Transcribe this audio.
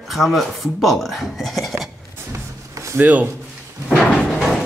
Gaan we voetballen. Wil.